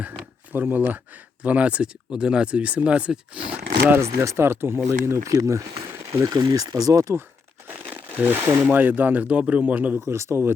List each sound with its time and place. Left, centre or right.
0.5 s speech: right
4.0 s speech: right
7.7 s crumpling: right
8.7 s speech: right
10.1 s speech: right